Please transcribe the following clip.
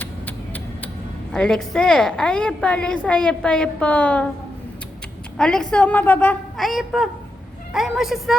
알렉스, 아 예뻐. 알렉스, 아 예뻐 예뻐. 알렉스, 엄마 봐봐. 아 예뻐. 아이 멋있어.